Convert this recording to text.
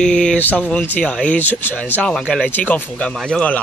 收風之後喺長沙灣嘅荔枝角附近買咗個樓。